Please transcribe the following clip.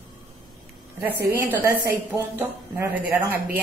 Recibí en total 6 puntos, me los retiraron el viernes.